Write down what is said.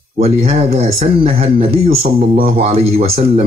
ولهذا سنها النبي صلى الله عليه وسلم.